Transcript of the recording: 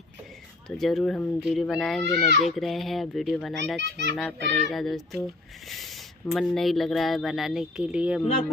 तो ज़रूर हम वीडियो बनाएंगे। नहीं देख रहे हैं, वीडियो बनाना छोड़ना पड़ेगा दोस्तों, मन नहीं लग रहा है बनाने के लिए।